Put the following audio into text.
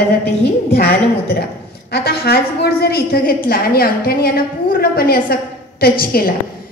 जाते ही ध्यान मुद्रा. आता हाच बोट जर इथं घेतला आणि अंगठ्याने यांना पूर्णपणे असा टच केला.